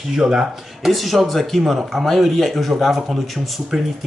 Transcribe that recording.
De jogar. Esses jogos aqui, mano, a maioria eu jogava quando eu tinha um Super Nintendo.